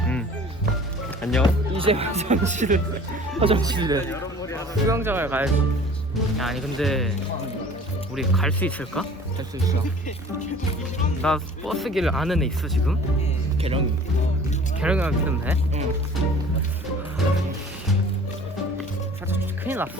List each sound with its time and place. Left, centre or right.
1.2 s speech: centre
1.7 s a man's voice: centre
4.1 s a sound: centre
4.9 s a man's voice: centre
8.1 s speech: centre
11.2 s speech: centre
13.6 s speech: centre
14.8 s speech: centre
19.3 s music: centre